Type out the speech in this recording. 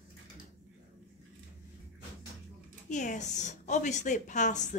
Yes, obviously it passed the